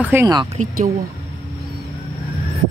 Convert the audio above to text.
Khế ngọt, khế chua.